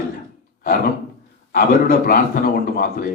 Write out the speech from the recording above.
കാരണം അവരുടെ പ്രാർത്ഥന കൊണ്ട് മാത്രമേ.